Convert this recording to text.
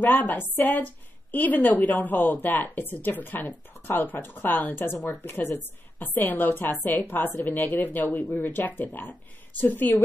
Rabbi said, even though we don't hold that it's a different kind of klal prat klal and it doesn't work because it's aseh and lo taseh, positive and negative. No, we rejected that. So theoretically,